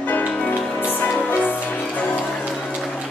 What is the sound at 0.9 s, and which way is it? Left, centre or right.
Music, left.